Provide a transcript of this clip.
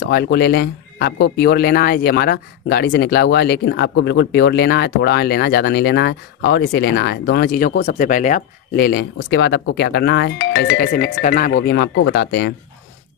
Oil को ले लें। आपको प्योर लेना है, ये हमारा गाड़ी से निकला हुआ है, लेकिन आपको बिल्कुल प्योर लेना है, थोड़ा ऑयल लेना है, ज़्यादा नहीं लेना है। और इसे लेना है। दोनों चीज़ों को सबसे पहले आप ले लें। उसके बाद आपको क्या करना है, कैसे कैसे मिक्स करना है वो भी हम आपको बताते हैं।